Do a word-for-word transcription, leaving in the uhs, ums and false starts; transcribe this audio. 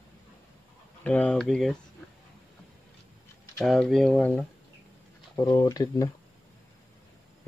Grabe guys. Grabe yung ano, corroded na.